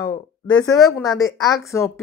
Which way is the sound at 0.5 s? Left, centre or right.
Centre.